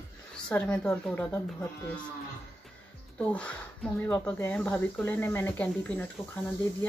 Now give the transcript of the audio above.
Sir में दर्द हो रहा था बहुत तेज़। तो मम्मी पापा गए हैं भाभी को लेने, मैंने कैंडी पीनट को खाना दे दिया।